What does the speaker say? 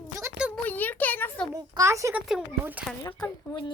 누가 또 뭐 이렇게 해놨어. 뭐 가시 같은 거, 뭐 장난감 뭐니.